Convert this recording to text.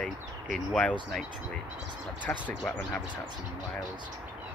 In Wales Nature Week. Got some fantastic wetland habitats in Wales.